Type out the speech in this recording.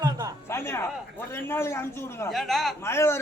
சாமியா, ஒரு 2 நாளைக்கு அனுப்பிச்சு விடுங்க. ஏன்டா? மழை.